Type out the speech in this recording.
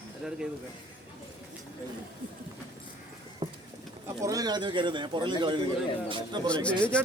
ആ പുറകിൽ ആദ്യം കയറുന്നേ, പുറകിൽ.